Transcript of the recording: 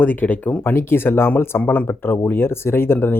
கிடைக்கும். பணிக்கு செல்லாமல் சம்பளம் பெற்ற ஊழியர் சிறை தண்டனை.